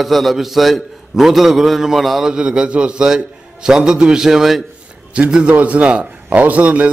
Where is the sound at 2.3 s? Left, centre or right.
Centre.